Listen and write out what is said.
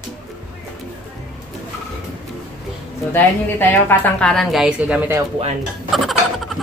So dahil hindi tayo katangkaran guys, gagamit tayo upuan.